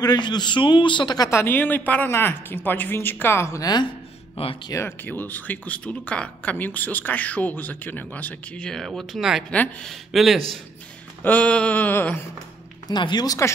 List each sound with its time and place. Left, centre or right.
0.0 s a man's voice: left
1.3 s speech: left
4.7 s speech: left
8.7 s speech: centre
9.5 s speech: centre
9.8 s speech: centre
11.2 s speech: centre
12.8 s speech: left